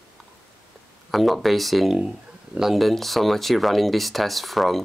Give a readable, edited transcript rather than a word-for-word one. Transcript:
I'm not based in London, so I'm actually running this test from